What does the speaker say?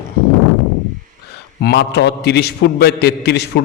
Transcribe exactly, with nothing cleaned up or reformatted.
মাত্র তিরিশ foot by তেত্রিশ ফুট।